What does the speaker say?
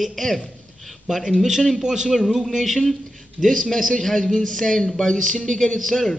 SIAF. But in Mission Impossible Rogue Nation, this message has been sent by the syndicate itself.